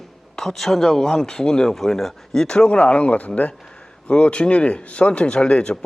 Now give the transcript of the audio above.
터치한 자국 한 두 군데는 보이네요. 이 트렁크는 안 한 것 같은데. 그리고 뒷유리 썬팅 잘 되어 있죠.